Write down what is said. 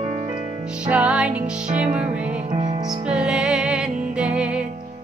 Shining, shimmering, splendid.